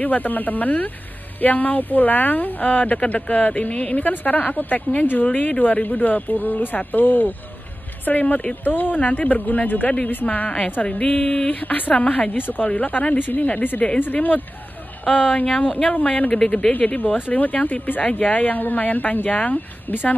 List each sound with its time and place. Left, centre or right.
0.0 s speech: left
11.6 s speech: left
12.4 s speech: left
12.6 s speech: left
15.6 s speech: left
16.8 s speech: centre
17.3 s speech: left